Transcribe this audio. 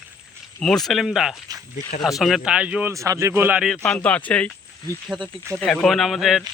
মুরসালিম দা, তার সঙ্গে তাইজুল, সাদিকুল আর ইরফান তো আছেই। বিখ্যাত টিখ্যাত। এখন আমাদের।